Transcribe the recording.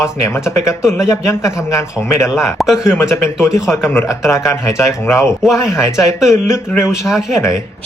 เนี่ยมันจะไปกระตุ้นและยับยั้งการทำงานของ medulla ก็คือมันจะเป็นตัวที่คอยกำหนดอัตราการหายใจของเรา ว่าให้หายใจตื้นลึกเร็วช้าแค่ไหน